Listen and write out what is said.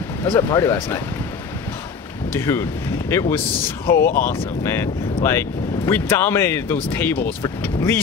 How was that party last night? Dude, it was so awesome, man. Like, we dominated those tables for Li.